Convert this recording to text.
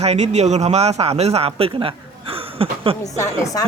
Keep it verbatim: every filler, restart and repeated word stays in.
ทยนิดเดียวเงินพม่าสามได้สามปึกนะ มีซาเดี๋ยวซา